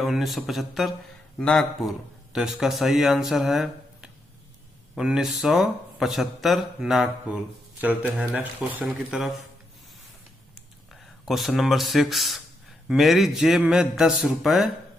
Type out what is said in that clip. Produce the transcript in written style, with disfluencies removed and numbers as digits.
1975 नागपुर। तो इसका सही आंसर है 1975 नागपुर। चलते हैं नेक्स्ट क्वेश्चन की तरफ। क्वेश्चन नंबर 6, मेरी जेब में 10 रुपए।